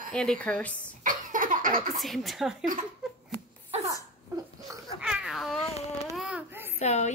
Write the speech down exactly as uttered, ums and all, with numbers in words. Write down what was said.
And a curse at the same time. So.